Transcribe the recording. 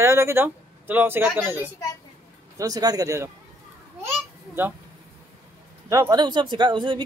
जाओ जाके जाओ, चलो शिकायत करने चलो, चलो शिकायत कर दिया, जाओ जाओ जाओ। अरे उसे शिकायत, उसे भी।